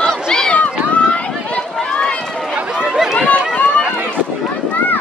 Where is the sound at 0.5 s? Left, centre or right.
Left.